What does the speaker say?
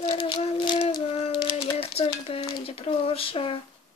Walę, walę, niech coś będzie, proszę.